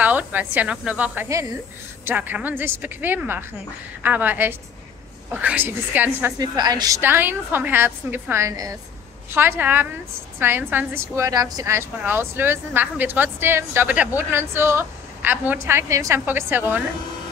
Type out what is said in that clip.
Weil es ja noch eine Woche hin. Da kann man sich's bequem machen. Aber echt, oh Gott, ihr wisst gar nicht, was mir für ein Stein vom Herzen gefallen ist. Heute Abend, 22 Uhr, darf ich den Eisprung auslösen. Machen wir trotzdem, doppelter Boden und so. Ab Montag nehme ich dann Progesteron.